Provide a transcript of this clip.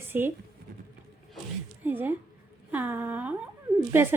এই যে।